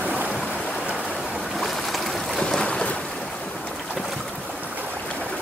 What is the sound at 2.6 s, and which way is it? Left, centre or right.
Boat, centre.